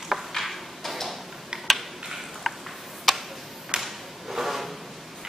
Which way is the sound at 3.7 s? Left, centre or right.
Right.